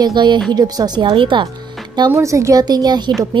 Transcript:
Gaya hidup sosialita, namun sejatinya hidup.